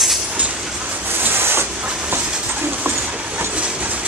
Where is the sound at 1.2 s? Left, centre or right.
Right.